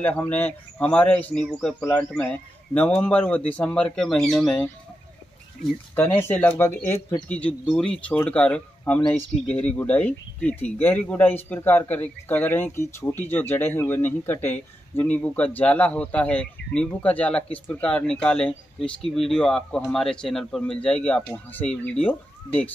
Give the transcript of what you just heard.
हमने हमारे इस नींबू के प्लांट में नवंबर व दिसंबर के महीने में तने से लगभग 1 फीट की जो दूरी छोड़कर हमने इसकी गहरी गुडाई की थी। गहरी गुडाई इस प्रकार करें कि छोटी जो जड़ें हैं वह नहीं कटे। जो नींबू का जाला होता है, नींबू का जाला किस प्रकार निकालें तो इसकी वीडियो आपको हमारे चैनल पर मिल जाएगी, आप वहां से ये वीडियो देख।